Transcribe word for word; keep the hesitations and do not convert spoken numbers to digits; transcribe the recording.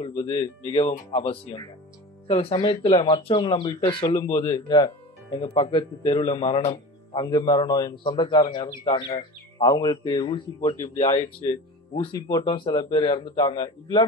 கொள்வது மிகவும் அவசியங்க. சில சமயத்துல மற்றவங்க நம்ம கிட்ட சொல்லும் போது, எங்க பக்கத்து தெருவுல மரணம், அங்க மரணம், எங்க சொந்தக்காரங்க இறந்துட்டாங்க, அவங்களுக்கு ஊசி போட்டு இப்படி ஆயிடுச்சு, ஊசி போட்டோம் சில பேர் இறந்துட்டாங்க, இப்படிலாம்.